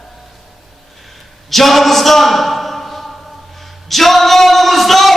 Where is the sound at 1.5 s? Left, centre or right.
Centre.